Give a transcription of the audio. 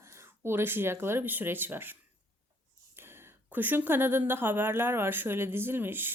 uğraşacakları bir süreç var. Kuşun kanadında haberler var, şöyle dizilmiş.